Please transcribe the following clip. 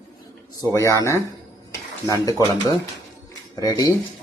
சுவையான நண்டு குழம்பு ரெடி.